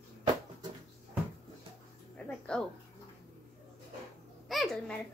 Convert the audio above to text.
Where'd that go? It doesn't matter.